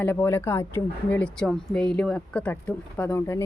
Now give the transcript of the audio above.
നല്ലപോലെ കാറ്റും വെളിച്ചവും വെയിലും ഒക്കെ തട്ടും. അപ്പോൾ അതുകൊണ്ട് തന്നെ.